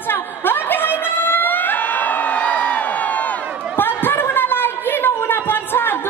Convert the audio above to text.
हो कि होइन? पत्थर हुनलाई गिलो हुन पर्छ।